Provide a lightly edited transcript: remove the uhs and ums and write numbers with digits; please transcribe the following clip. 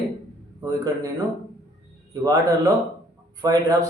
ఇక్కడ నేను ఈ వాటర్లో 5 డ్రాప్స్.